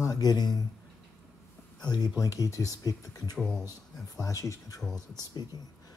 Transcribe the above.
Not getting LEDBlinky to speak the controls and flash each controls it's speaking.